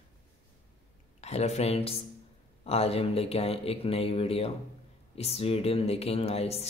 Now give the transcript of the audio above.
Hello friends, आज हम लेके आए एक नई वीडियो। इस वीडियो में देखेंगे।